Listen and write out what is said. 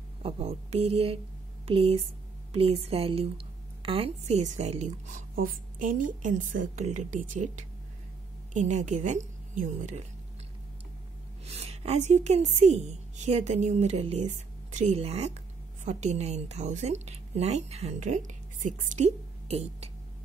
About period, place, place value and face value of any encircled digit in a given numeral. As you can see, here the numeral is 3,49,968.